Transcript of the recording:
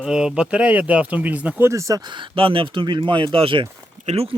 Батарея, де автомобіль знаходиться. Даний автомобіль має навіть люк.